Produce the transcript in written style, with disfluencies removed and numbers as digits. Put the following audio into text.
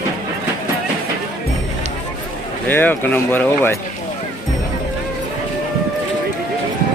એક નંબર હો ભાઈ.